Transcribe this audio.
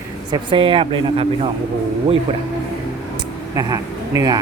แซ่บๆเลยนะครับพี่น้องโอ้โหพูดอะนะฮะเนื้อ